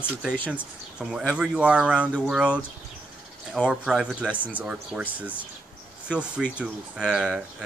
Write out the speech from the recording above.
Consultations from wherever you are around the world, or private lessons or courses. Feel free to